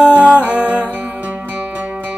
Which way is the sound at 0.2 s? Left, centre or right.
Right.